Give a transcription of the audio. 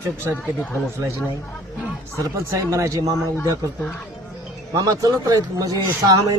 अशोक साहेब कधी फोन उचलायचे नाही. सरपंच साहेब म्हणायचे, मामा उद्या करतो. मामा चलत राहत, म्हणजे 6 महिने.